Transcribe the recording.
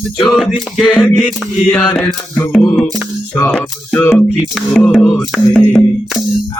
চৌদিকে ঘিরিয়ার রাখবো সব সখী গণে।